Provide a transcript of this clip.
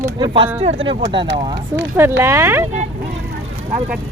First எடுத்தனே போட்டான் அவன். சூப்பர்ல. நாள் கட்டி.